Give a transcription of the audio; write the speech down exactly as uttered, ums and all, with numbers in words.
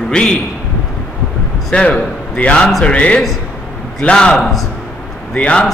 Three. So the answer is gloves. The answer.